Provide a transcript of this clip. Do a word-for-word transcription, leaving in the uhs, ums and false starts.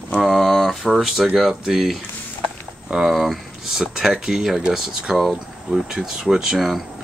Uh, first I got the uh, Satechi, I guess it's called, Bluetooth switch in.